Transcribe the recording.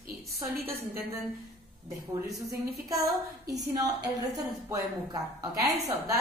Y solitos intenten descubrir su significado y si no, el resto los pueden buscar, ¿ok? So.